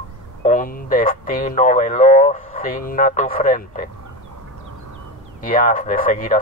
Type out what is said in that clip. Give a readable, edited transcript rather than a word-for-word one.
Un destino veloz signa tu frente y has de seguir.